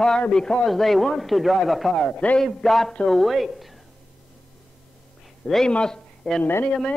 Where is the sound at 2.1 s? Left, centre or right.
Left.